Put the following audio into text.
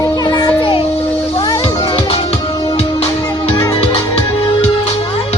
খেলা আছে। বল।